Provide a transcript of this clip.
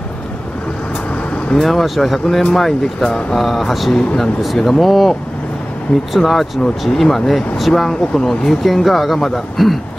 稲橋は100年前にできた橋なんですけども、3つのアーチのうち今ね、一番奥の岐阜県側がまだ。